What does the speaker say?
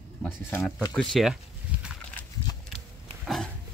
Masih sangat bagus ya.